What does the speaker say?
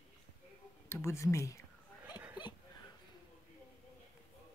Это будет змей.